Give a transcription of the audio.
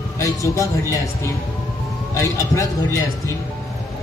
काही चुका घडल्या असतील, काही अपराध घडले असतील.